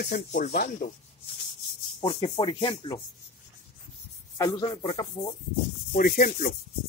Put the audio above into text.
Desempolvando. Porque, por ejemplo, alúzame por acá, por favor. Por ejemplo,